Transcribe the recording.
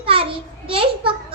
देशभक्त.